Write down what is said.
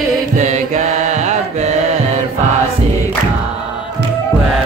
ትገብር ፋሲካ።